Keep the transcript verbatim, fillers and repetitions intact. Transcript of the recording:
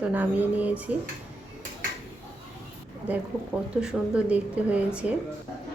তো নামিয়ে নিয়েছি। দেখো কত সুন্দর দেখতে হয়েছে।